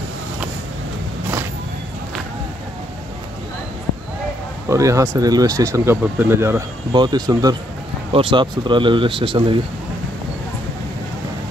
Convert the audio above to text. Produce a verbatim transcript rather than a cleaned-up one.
और यहाँ से रेलवे स्टेशन का भव्य नज़ारा, बहुत ही सुंदर और साफ़ सुथरा रेलवे स्टेशन है ये।